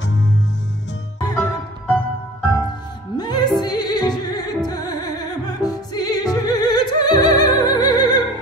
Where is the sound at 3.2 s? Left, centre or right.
Centre.